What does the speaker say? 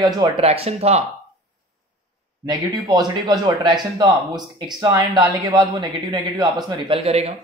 जो अट्रैक्शन था, negative positive का जो अट्रैक्शन था, वो एक्स्ट्रा आयन डालने के बाद वो नेगेटिव नेगेटिव आपस में रिपेल करेगा।